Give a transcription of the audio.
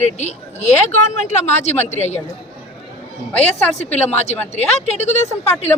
రెడ్డి ఏ గవర్నమెంట్లో మాజీ మంత్రి అయ్యాడు? వైఎస్ఆర్సీపీలో మాజీ మంత్రియా, తెలుగుదేశం పార్టీలో?